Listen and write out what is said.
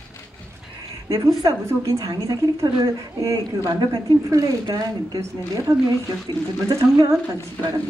네, 풍수사 무속인 장의사 캐릭터의 그 완벽한 팀 플레이가 느껴지는데요. 파묘의 주역들인데 먼저 정면 봐주시기 바랍니다.